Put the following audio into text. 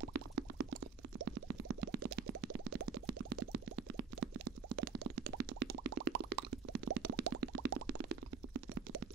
(no speech)